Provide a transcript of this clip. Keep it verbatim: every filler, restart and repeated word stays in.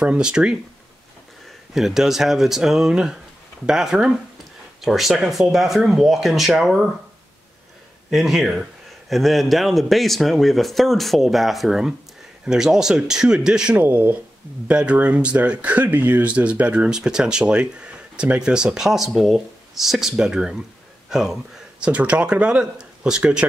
From the street. And it does have its own bathroom. So our second full bathroom, walk-in shower in here. And then down in the basement, we have a third full bathroom. And there's also two additional bedrooms that could be used as bedrooms potentially to make this a possible six bedroom home. Since we're talking about it, let's go check.